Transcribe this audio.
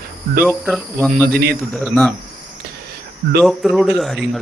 Doctor വന്നതിനെ തുടർന്ന് ഡോക്ടറോട് കാര്യങ്ങൾ.